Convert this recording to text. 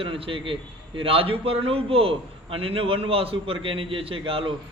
છે કે એ રાજ ઉપર ન ઊભો અને એને વનવાસ ઉપર કે એની જે છે કે હાલો.